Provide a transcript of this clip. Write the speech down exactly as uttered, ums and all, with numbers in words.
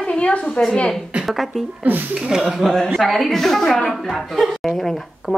Definido súper bien. Toca a ti. O sea, que a ti te toca fregar los platos. Eh, venga, ¿cómo?